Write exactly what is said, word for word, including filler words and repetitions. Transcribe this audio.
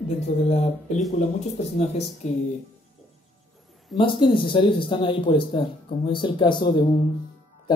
Dentro de la película muchos personajes que más que necesarios están ahí por estar, como es el caso de un